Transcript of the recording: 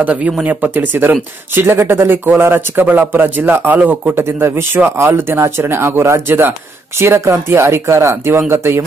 V Muniyappa ತಿಳಿಸಿದರು. ಶಿಡ್ಲಘಟ್ಟದಲ್ಲಿ ಕೋಲಾರ ಚಿಕ್ಕಬಳ್ಳಾಪುರ ಜಿಲ್ಲಾ ಹಾಲು ಒಕ್ಕೂಟದಿಂದ ವಿಶ್ವ ಹಾಲು ದಿನಾಚರಣೆ ಹಾಗೂ ರಾಜ್ಯದ ಕ್ಷೀರಕ್ರಾಂತಿಯ ಹರಿಕಾರ ದಿವಂಗತ ಎಂ.